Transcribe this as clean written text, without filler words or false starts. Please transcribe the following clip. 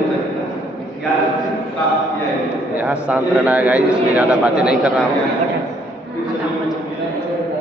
यहाँ शांत रहना है गाइस, इसलिए ज़्यादा बातें नहीं कर रहा हूँ।